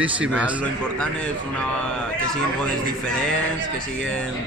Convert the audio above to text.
Lo important és que siguin bodes diferents, que siguin.